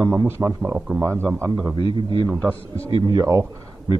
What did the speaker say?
Man muss manchmal auch gemeinsam andere Wege gehen und das ist eben hier auch mit.